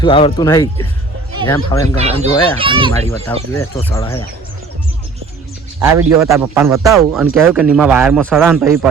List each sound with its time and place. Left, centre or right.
0.0 s speech: centre
2.6 s a man's voice: centre
3.3 s speech: centre
5.8 s a man's voice: centre